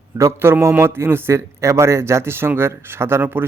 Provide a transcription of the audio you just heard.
Doctor Mohammad ইউনূসের এবারে জাতিসংঘের সাধারণ।